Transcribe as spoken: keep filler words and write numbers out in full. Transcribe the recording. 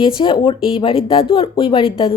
দিয়েছে ওর এই বাড়ির দাদু আর ওই বাড়ির দাদু।